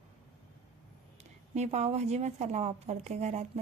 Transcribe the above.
मी पावभाजी मसाला वापरते घरात.